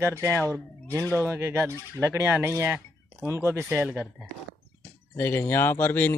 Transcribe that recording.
करते हैं और जिन लोगों के घर लकड़ियाँ नहीं हैं उनको भी सेल करते हैं। देखिए यहाँ पर भी।